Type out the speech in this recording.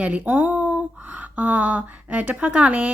လေအော်အာအဲတစ်ဖက်ကလည်း